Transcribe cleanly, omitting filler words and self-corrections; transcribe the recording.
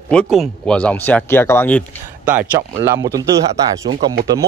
Cuối cùng của dòng xe Kia K3000. Tải trọng là 1,4 tấn, hạ tải xuống còn 1,1 tấn.